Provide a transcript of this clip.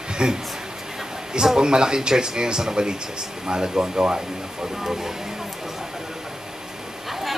Isa pong malaking church ngayon sa Novaliches. Lumalago ang gawain nila for the glory of God.